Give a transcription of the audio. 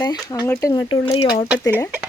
അങ്ങോട്ടും ഇങ്ങോട്ടുമുള്ള ഈ ഓട്ടത്തിൽ.